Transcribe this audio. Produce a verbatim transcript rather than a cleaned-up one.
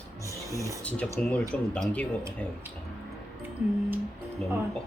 지금 진짜 국물을 좀 남기고 해야겠다. 음. 너무 아.